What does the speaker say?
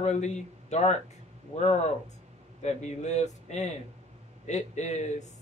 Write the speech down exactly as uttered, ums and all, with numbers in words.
Dark world that we live in. It is.